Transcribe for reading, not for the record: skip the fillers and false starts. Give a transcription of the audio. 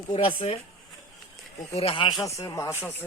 পুকুর আছে, পুকুরে হাঁস আছে, মাছ আছে।